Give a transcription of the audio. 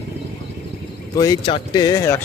তো এই চারটে।